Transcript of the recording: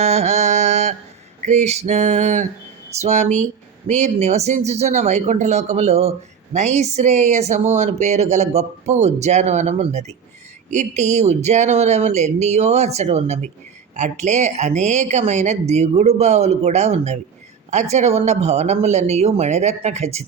కృష్ణ స్వామి, మీరు నివసించుచున్న వైకుంఠలోకములో నైశ్రేయసము అని పేరు గల గొప్ప ఉద్యానవనం ఉన్నది. ఇట్టి ఉద్యానవనములు ఎన్నియో అచ్చట ఉన్నవి. అట్లే అనేకమైన దిగుడు బావులు కూడా ఉన్నవి. అచ్చట ఉన్న భవనములన్నీ మణిరత్న ఖచ్చిత.